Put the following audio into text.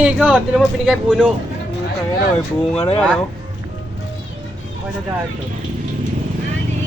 Ikaw, tinan mo binigay puno. Putang ina, may bunga na yan, oh. Okay na dahil to.